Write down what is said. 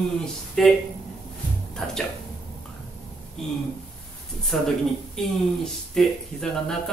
インして立っちゃう。イン座る時にインして膝が中。